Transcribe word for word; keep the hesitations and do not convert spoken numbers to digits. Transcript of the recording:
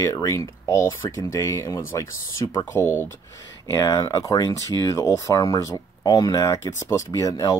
It rained all freaking day and was like super cold. And according to the Old Farmer's Almanac, it's supposed to be an El.